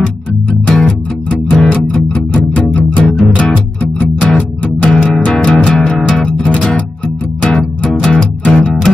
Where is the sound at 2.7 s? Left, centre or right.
Centre.